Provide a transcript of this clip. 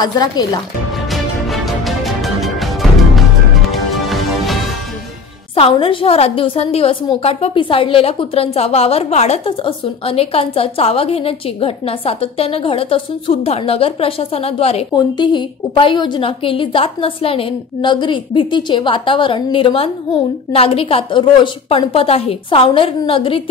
साजरा केला. सावनेर शहरात दिवसेंदिवस मोकाट व पिसाळलेल्या कुत्र्यांचा वावर वाढतच असून अनेकांचा चावा घेण्याची घटना सातत्याने घडत असून सुद्धा नगर प्रशासनाद्वारे कोणतीही उपाययोजना केली जात नसल्याने नगरीत भीतीचे वातावरण निर्माण होऊन नागरिकात रोष पणपत आहे. सावनेर नगरीतील.